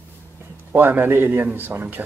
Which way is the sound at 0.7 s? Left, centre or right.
Right.